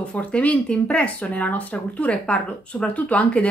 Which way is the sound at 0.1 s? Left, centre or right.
Left.